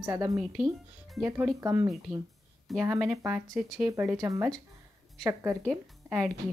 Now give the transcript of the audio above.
ज़्यादा मीठी या थोड़ी कम मीठी। यहाँ मैंने 5 से 6 बड़े चम्मच शक्कर के ऐड की।